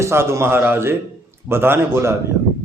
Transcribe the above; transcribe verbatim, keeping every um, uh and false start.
સાધુ મહારાજે બધાને બોલાવ્યા.